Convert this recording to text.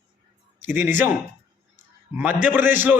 ఇది నిజం. మధ్యప్రదేశ్లో.